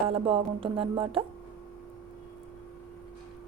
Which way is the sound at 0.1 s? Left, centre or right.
Right.